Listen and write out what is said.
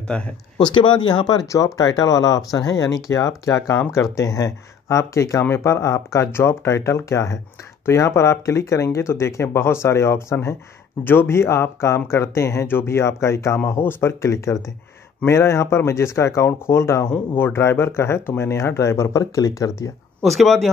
है। उसके बाद यहाँ पर जॉब टाइटल वाला ऑप्शन है, यानी कि आप क्या काम करते हैं, आपके इकामे पर आपका जॉब टाइटल क्या है। तो यहाँ पर आप क्लिक करेंगे तो देखें बहुत सारे ऑप्शन हैं। जो भी आप काम करते हैं, जो भी आपका इकामा हो, उस पर क्लिक कर दें। मेरा यहाँ पर मैं जिसका अकाउंट खोल रहा हूँ वो ड्राइवर का है, तो मैंने यहाँ ड्राइवर पर क्लिक कर दिया। उसके बाद यहाँ